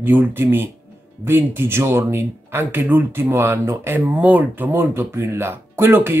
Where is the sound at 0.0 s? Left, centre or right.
Right.